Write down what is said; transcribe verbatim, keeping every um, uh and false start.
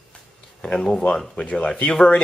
And move on with your life. You've already